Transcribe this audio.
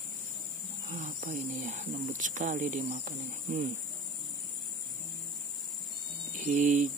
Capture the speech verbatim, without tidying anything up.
Apa ini ya? Lembut sekali dia makan ini. Hmm.